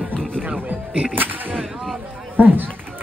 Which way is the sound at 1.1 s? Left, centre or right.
Right.